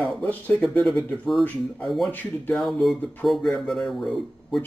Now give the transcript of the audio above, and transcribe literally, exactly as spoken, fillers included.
Now, let's take a bit of a diversion. I want you to download the program that I wrote, which